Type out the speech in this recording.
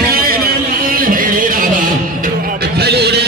Sai.